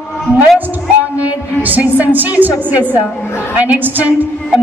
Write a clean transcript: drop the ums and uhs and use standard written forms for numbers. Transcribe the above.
Most honored Shri Sanjeev Chokse sir, and extend a